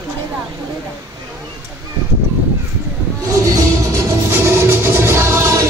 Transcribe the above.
पुढे जा, पुढे जा.